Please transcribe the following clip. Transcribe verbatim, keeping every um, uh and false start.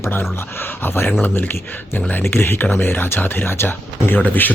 പ്പെടാനുള്ള ആ വരങ്ങളും നൽകി ഞങ്ങളെ അനുഗ്രഹിക്കണമേ രാജാധിരാജ. അങ്ങയുടെ വിശുദ്ധ.